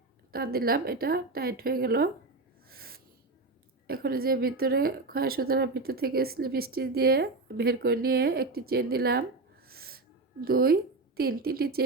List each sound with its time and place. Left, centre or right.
0.3 s a woman's voice: right
2.6 s a sound: right
3.8 s a woman's voice: right
9.6 s owl: right
10.4 s a woman's voice: right